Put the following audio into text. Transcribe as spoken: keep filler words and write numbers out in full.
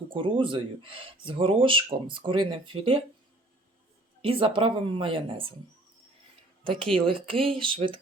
Кукурузою, з горошком, з куриним філе і заправимо майонезом. Такий легкий, швидкий.